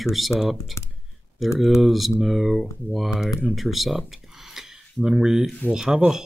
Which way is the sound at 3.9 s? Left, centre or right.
Centre.